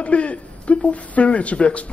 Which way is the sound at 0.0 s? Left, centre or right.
Left.